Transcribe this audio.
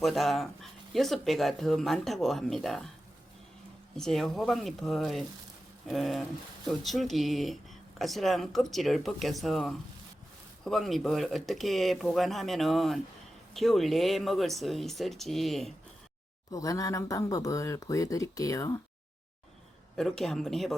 보다 6배가 더 많다고 합니다. 이제 호박잎을 또 줄기 까슬한 껍질을 벗겨서 호박잎을 어떻게 보관하면은 겨울 내에 먹을 수 있을지 보관하는 방법을 보여드릴게요. 이렇게 한번 해보.